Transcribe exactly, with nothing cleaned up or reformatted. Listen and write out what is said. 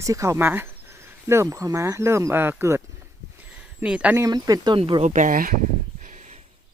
สิเข้ามา เริ่มเข้ามา เริ่มเอ่อเกิด นี่ อันนี้มันเป็นต้นบลูแบร์